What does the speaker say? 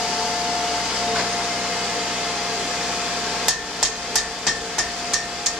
(no speech)